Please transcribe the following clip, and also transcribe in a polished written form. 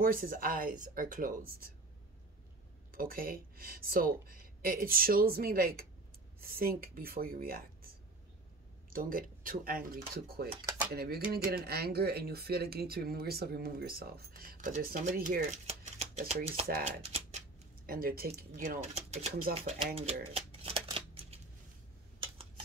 Horse's eyes are closed. Okay? So it shows me, like, think before you react. Don't get too angry too quick. And if you're going to get an anger and you feel like you need to remove yourself, remove yourself. But there's somebody here that's very sad. And they're taking, you know, it comes off of anger.